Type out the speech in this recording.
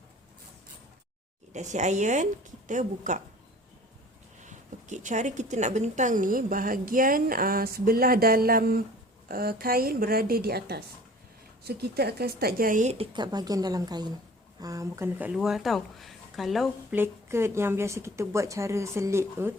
Okay, dah siap iron, kita buka. Okey, cara kita nak bentang ni, bahagian sebelah dalam kain berada di atas. So kita akan start jahit dekat bahagian dalam kain. Bukan dekat luar tau. Kalau plaket yang biasa kita buat cara selit tu,